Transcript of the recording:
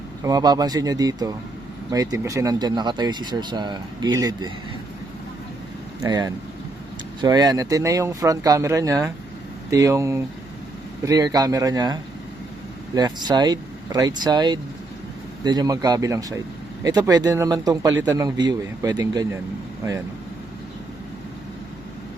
So mapapansin nyo dito, maitim kasi nandyan nakatayo si sir sa gilid eh. Ayan. So ayan, ito na yung front camera niya. Ito yung rear camera niya. Left side, right side, then yung magkabilang side. Ito pwede naman tong palitan ng view eh. Pwedeng ganyan. Ayan.